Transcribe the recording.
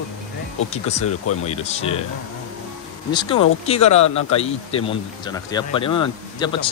大きくする鯉もいるし、西君は大きいからなんかいいってもんじゃなくて、やっぱり、やっぱ。